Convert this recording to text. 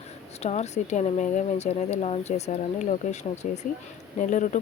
Star city అనే mega venture అయితే launch చేశారండి. లొకేషన్ వచ్చేసి నెల్లూరు టు.